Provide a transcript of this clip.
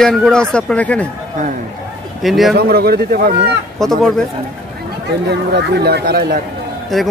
Indian ঘোড়া আছে আপনার এখানে? হ্যাঁ, ইন্ডিয়ান সংগ্রহ করে দিতে পারবো। কত পড়বে? ইন্ডিয়ান ঘোড়া 2 লাখ 2.5 লাখ। এরকম।